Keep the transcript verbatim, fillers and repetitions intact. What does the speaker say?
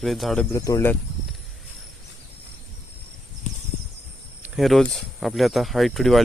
इकडे झाडं बिडं तोडल्यात. हे रोज आपले आता हाईट थोडी वाढली.